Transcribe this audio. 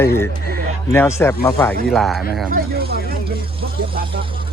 แนวแซบมาฝากอีหลานะครับ